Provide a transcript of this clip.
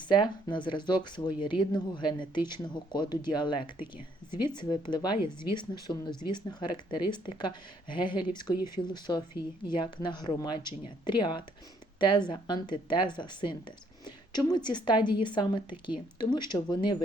Все на зразок своєрідного генетичного коду діалектики. Звідси випливає, звісно, сумнозвісна характеристика гегелівської філософії як нагромадження тріад: теза, антитеза, синтез. Чому ці стадії саме такі? Тому що вони